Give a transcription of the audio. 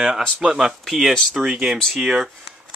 I split my PS3 games here.